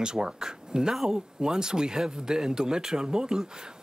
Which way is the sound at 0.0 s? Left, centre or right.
Centre.